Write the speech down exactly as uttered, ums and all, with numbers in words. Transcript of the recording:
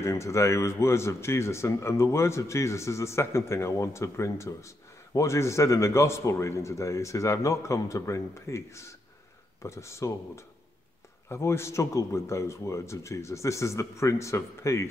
Today was words of Jesus, and, and the words of Jesus is the second thing I want to bring to us. What Jesus said in the gospel reading today, he says, I've not come to bring peace, but a sword. I've always struggled with those words of Jesus. This is the Prince of Peace.